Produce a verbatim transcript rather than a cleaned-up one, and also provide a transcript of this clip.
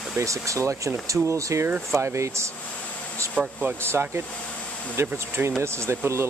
A basic selection of tools here, five eighths spark plug socket. The difference between this is they put a little